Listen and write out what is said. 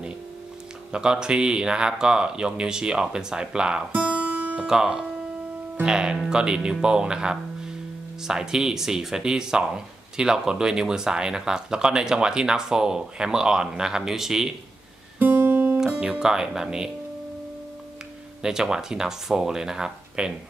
นี้ แล้วก็ three นะครับ ก็ยกนิ้วชี้ออกเป็นสายเปล่า แล้วก็ and ก็ดีดนิ้วโป้งนะครับ สายที่ 4 เฟรตที่ 2 ที่เรากดด้วยนิ้วมือซ้ายนะครับ แล้วก็ในจังหวะที่นับ 4 hammer on นะครับ นิ้วชี้ กับนิ้วก้อยแบบนี้ ในจังหวะที่นับ 4 เลยนะครับ เป็น